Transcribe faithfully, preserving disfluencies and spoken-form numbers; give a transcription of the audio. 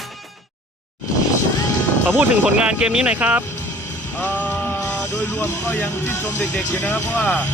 ขอพูดถึงผลงานเกมนี้หน่อยครับ เอ่อโดยรวมก็ยังชื่นชมเด็กๆอยู่นะครับ เพราะว่า